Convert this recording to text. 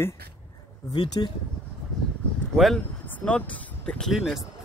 Viti. Well, it's not the cleanest.